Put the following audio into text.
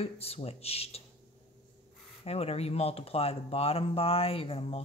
Switched. Okay, whatever you multiply the bottom by, you're going to